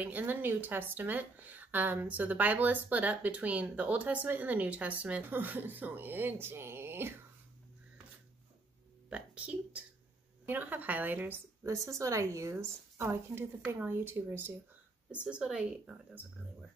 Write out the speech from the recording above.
In the New Testament. So the Bible is split up between the Old Testament and the New Testament. It's so itchy, but cute. You don't have highlighters. This is what I use. Oh, I can do the thing all YouTubers do. This is what I, oh, it doesn't really work.